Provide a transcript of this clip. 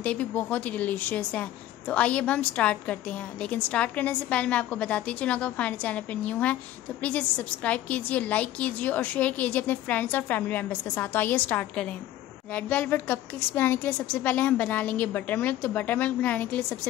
भी बहुत ही डिलीशियस हैं। तो आइए अब हम स्टार्ट करते हैं। लेकिन स्टार्ट करने से पहले मैं आपको बताती चलूँ, अगर आप हमारे चैनल पर न्यू हैं तो प्लीज़ इसे सब्सक्राइब कीजिए, लाइक कीजिए और शेयर कीजिए अपने फ्रेंड्स और फैमिली मेम्बर्स के साथ। तो आइए स्टार्ट करें। Red velvet cupcakes बनाने के लिए सबसे पहले हम बना लेंगे बटर मिल्क। तो बटर मिल्क बनाने के लिए सबसे